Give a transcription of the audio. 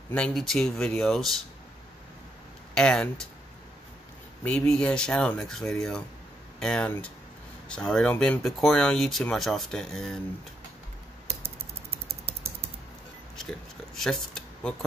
92 videos, and maybe get a shout out next video. And sorry, I don't been recording on YouTube much often, and just get shift real quick.